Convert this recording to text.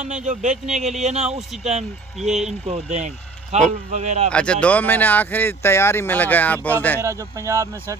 में जो बेचने के लिए ना, उसी टाइम ये इनको दें खाल वगैरह। अच्छा, 2 महीने आखिरी तैयारी में लगा आप बोलते हैं। जो पंजाब में।